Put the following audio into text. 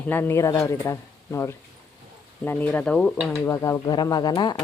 ಇನ್ನು ನೀರು ಅದಾವ್ರಿ ಇದ್ರಾಗ ನೋಡ್ರಿ, ಇನ್ನು ನೀರು ಅದಾವು. ಇವಾಗ ಗರಂ ಆಗೋಣ.